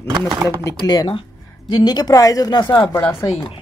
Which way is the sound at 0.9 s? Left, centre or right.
Left.